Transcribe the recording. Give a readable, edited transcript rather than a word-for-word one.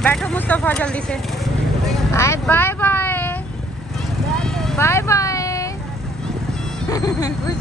बैठो मुस्तफ़ा जल्दी से। Bye bye bye bye bye.